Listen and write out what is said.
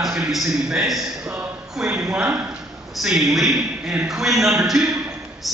Is going to be singing bass, Quinn 1 singing lead, and Quinn number 2.